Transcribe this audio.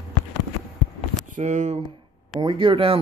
So when we go down